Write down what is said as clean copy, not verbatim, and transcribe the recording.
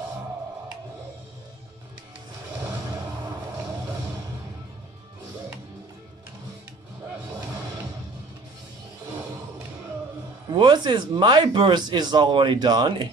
Worse is, my burst is already done.